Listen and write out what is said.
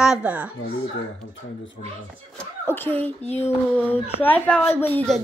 No, leave it there. I'm trying this one as well. Okay, you try that one when you did.